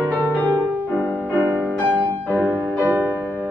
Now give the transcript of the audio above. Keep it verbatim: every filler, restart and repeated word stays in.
(no speech)